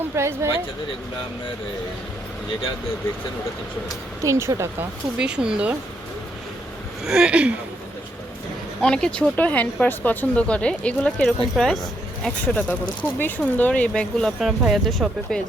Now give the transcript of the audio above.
Price ভাই? বাচ্চাদের এগুলো আপনার যেটা দেখছেন ওটা 300 টাকা। 300 টাকা, খুবই সুন্দর। অনেকে ছোট হ্যান্ড পার্স পছন্দ করে, এগুলো কিরকম প্রাইস? 100 টাকা করে। খুবই সুন্দর এই ব্যাগগুলো আপনারা ভাইয়াদের শপে পেয়ে।